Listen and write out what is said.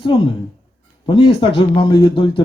Strony. To nie jest tak, że mamy jednolite.